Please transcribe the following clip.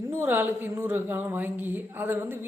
இன்னொரு ஆளுக்கு இன்னொரு காலம் வாங்கி அதை வந்து.